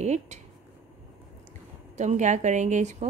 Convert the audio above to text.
तो हम क्या करेंगे, इसको।